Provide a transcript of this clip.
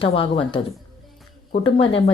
ನಷ್ಟವಾಗುವಂಥದ್ದು. ಕುಟುಂಬ ನೆಮ್ಮದಿ.